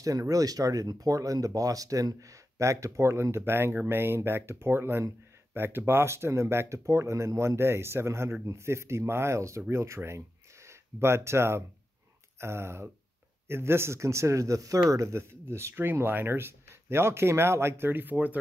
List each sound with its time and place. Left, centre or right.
0.0 s speech: right